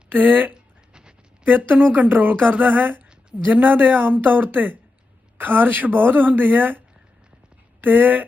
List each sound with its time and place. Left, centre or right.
0.1 s speech: right
0.5 s a sound: centre
1.5 s speech: right